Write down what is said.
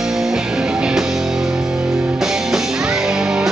(no speech)